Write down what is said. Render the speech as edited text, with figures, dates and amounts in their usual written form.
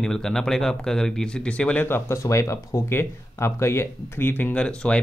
Enable करना पड़ेगा आपका। अगर डिसेबल है तो आपका स्वाइप अप होके आपका ये 3 फिंगर स्वाइप।